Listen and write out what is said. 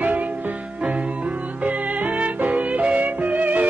Lute.